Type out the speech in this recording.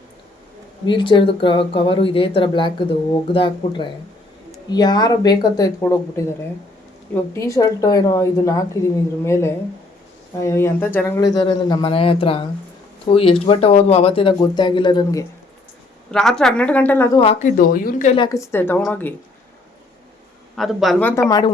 Wheel ಚೇರ್ದು cover ಇದೇ ಥರ ಬ್ಲ್ಯಾಕ್ದು ಒಗ್ದು ಹಾಕ್ಬಿಟ್ರೆ ಯಾರೋ ಬೇಕಂತ ಎತ್ಕೊಂಡು ಹೋಗ್ಬಿಟ್ಟಿದ್ದಾರೆ. ಇವಾಗ ಟೀ ಶರ್ಟು ಏನೋ ಇದನ್ನು ಹಾಕಿದ್ದೀನಿ ಇದ್ರ ಮೇಲೆ. ಅಯ್ಯೋ, ಎಂಥ ಜನಗಳಿದ್ದಾರೆ ಅಂದರೆ ನಮ್ಮ ಮನೆ ಹತ್ರ. ಥೂ, ಎಷ್ಟು ಬಟ್ಟೆ ಹೋದ್ವು ಅವತ್ತಿಂದ ಗೊತ್ತೇ ಆಗಿಲ್ಲ ನನಗೆ. ರಾತ್ರಿ 12 ಗಂಟೆಲಿ ಅದು ಹಾಕಿದ್ದು, ಇವನ ಕೈಲಿ ಹಾಕಿಸಿದ್ದೆ ತೊಗೊಂಡೋಗಿ. ಅದು ಬಲವಂತ ಮಾಡಿ.